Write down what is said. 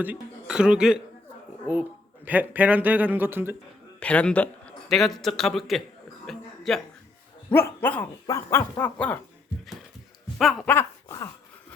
어디? 그러게. 베란다에 가는 것 같은데? 베란다? 내가 직접 가볼게. 야, 와, 와, 와, 와, 와, 와, 와, 와, 와.